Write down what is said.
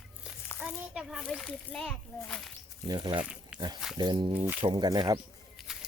ตอนนี้จะพาไปจุดแรกเลย เนี่ยครับอ่ะเดินชมกันนะครับ